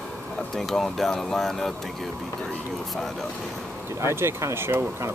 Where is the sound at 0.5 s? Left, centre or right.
Centre.